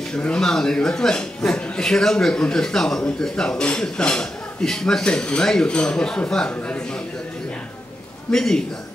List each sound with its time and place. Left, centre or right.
0.1 s a man's voice: centre
8.3 s a man's voice: centre